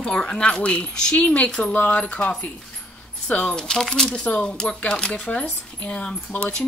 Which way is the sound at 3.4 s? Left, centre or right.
Centre.